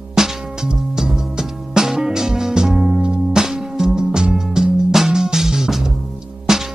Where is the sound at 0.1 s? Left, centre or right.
Centre.